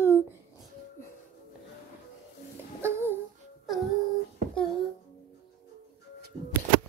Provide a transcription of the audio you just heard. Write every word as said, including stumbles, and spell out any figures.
Ooh, ooh, ooh.